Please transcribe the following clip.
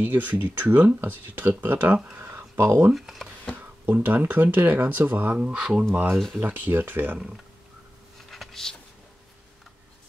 Für die Türen, also die Trittbretter, bauen. Und dann könnte der ganze Wagen schon mal lackiert werden.